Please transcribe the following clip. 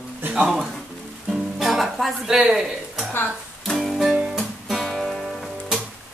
Calma. Tava quase. 3, 4.